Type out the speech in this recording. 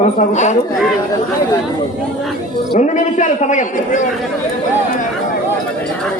కొనసాగుతారు. 2 నిమిషాల సమయం.